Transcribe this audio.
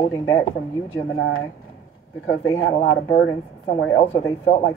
Holding back from you, Gemini, because they had a lot of burdens somewhere else, or they felt like